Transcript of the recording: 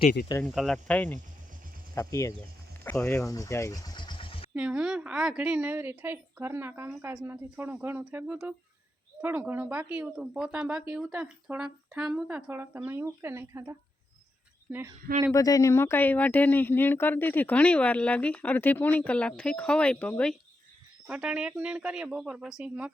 2.5થી 3 કલાક થાય ને તો પીએ જાય, તો હવે અમે જઈએ. ને હું આ ઘડી નવરી થઈ. ઘરના કામકાજમાંથી થોડું ઘણું થઈ ગયું હતું, થોડું ઘણું બાકી હતું, પોતા બાકી હતા, થોડાક ઠામ હતા, થોડાક તમે ઉકે નાખ્યા હતા. ને આણે બધાની મકાઈ વાઢેની નીણ કરી દીધી. ઘણી વાર લાગી, અડધી પોણી કલાક થઈ, ખવાઈ પણ ગઈ. અટાણે એક નીણ કરીએ, બપોર પછી.